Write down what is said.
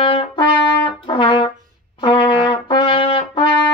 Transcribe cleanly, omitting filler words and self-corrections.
(no speech)